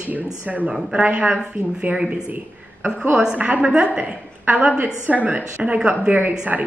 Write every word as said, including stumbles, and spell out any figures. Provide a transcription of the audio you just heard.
To you in so long, but I have been very busy. Of course, I had my birthday. I loved it so much and I got very exciting.